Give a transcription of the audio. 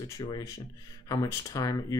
Situation, how much time it